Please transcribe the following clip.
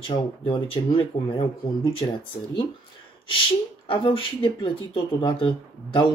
Deoarece nu le conveneau conducerea țării și aveau și de plătit totodată daune.